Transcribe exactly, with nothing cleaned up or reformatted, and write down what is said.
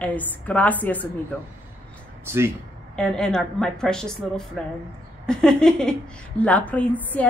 Es gracias, amigo. Sí. And and our, my precious little friend, La Princesa.